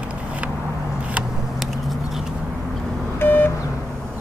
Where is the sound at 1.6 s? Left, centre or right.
Centre.